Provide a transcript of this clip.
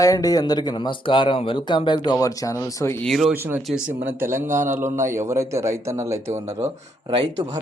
Hi అండి, అందరికీ నమస్కారం. Welcome back to our channel. So ఈ రోజున వచ్చేసి మన తెలంగాణలో ఉన్న ఎవరైతే రైతన్నలు అయితే ఉన్నారో రైతు